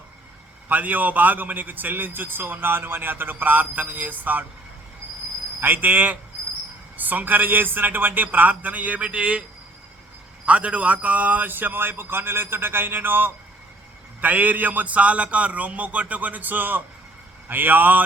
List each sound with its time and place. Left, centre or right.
0.7 s a man's voice: right
5.5 s a man's voice: right
10.4 s a man's voice: right